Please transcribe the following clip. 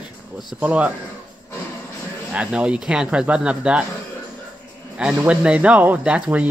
What's the follow-up? I know you can't press button after that. And when they know, that's when